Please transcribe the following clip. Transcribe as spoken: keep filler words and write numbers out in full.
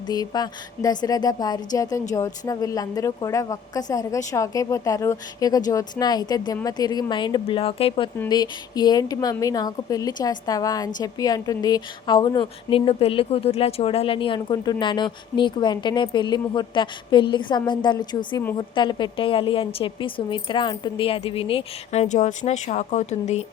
దీప, దశరథ, పారిజాతం, జ్యోత్స్న వీళ్ళందరూ కూడా ఒక్కసారిగా షాక్ అయిపోతారు. ఇక జ్యోత్స్న అయితే దిమ్మ తిరిగి మైండ్ బ్లాక్ అయిపోతుంది. ఏంటి మమ్మీ నాకు పెళ్లి చేస్తావా అని చెప్పి అంటుంది. అవును, నిన్ను పెళ్లి కూతురులా చూడాలని అనుకుంటున్నాను. నీకు వెంటనే పెళ్లి ముహూర్త పెళ్లి సంబంధాలు చూసి ముహూర్తాలు పెట్టేయాలి అని చెప్పి సుమిత్ర అంటుంది. అది విని జ్యోత్స్న షాక్ అవుతుంది.